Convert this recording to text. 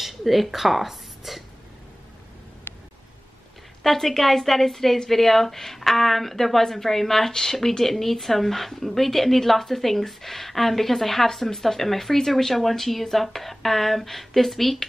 It cost. That's it, guys. That is today's video. There wasn't very much. We didn't need lots of things because I have some stuff in my freezer which I want to use up this week.